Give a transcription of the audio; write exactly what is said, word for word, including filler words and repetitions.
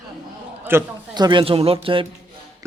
จดทะเบียนสมรสใช้